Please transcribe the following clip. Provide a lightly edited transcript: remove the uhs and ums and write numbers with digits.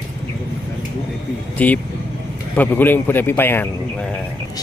Di Babi Guling Bu Depi Payangan. Nah.